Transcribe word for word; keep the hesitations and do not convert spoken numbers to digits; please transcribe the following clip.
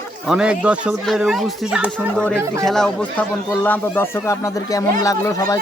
অনেক দর্শকদের উপস্থিতিতে সুন্দর একটি খেলা উপস্থাপন করলাম। তো দর্শক, আপনাদের কেমন লাগলো সবাই?